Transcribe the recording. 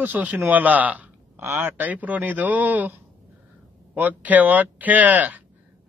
సోసిన వాళ్ళ ఆ టైప్ రో నీదు. Okay okay.